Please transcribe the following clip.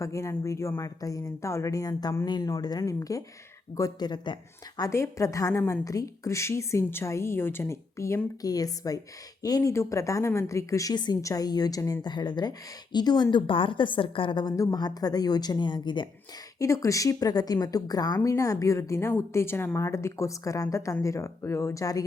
ಬಗ್ಗೆ ನಾನು ವೀಡಿಯೋ ಮಾಡ್ತಾಯಿದ್ದೀನಿ ಅಂತ ಆಲ್ರೆಡಿ ನಾನು ತಮ್ನೇಲ್ ನೋಡಿದರೆ ನಿಮಗೆ ಗೊತ್ತಿರುತ್ತೆ. ಅದೇ ಪ್ರಧಾನಮಂತ್ರಿ ಕೃಷಿ ಸಿಂಚಾಯಿ ಯೋಜನೆ, PMKSY. ಏನಿದು ಪ್ರಧಾನಮಂತ್ರಿ ಕೃಷಿ ಸಿಂಚಾಯಿ ಯೋಜನೆ ಅಂತ ಹೇಳಿದ್ರೆ, ಇದು ಒಂದು ಭಾರತ ಸರ್ಕಾರದ ಒಂದು ಮಹತ್ವದ ಯೋಜನೆಯಾಗಿದೆ. ಇದು ಕೃಷಿ ಪ್ರಗತಿ ಮತ್ತು ಗ್ರಾಮೀಣ ಅಭಿವೃದ್ಧಿನ ಉತ್ತೇಜನ ಮಾಡೋದಕ್ಕೋಸ್ಕರ ಅಂತ ತಂದಿರೋ ಜಾರಿಗೆ.